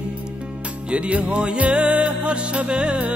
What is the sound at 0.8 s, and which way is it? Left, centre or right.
Music, right.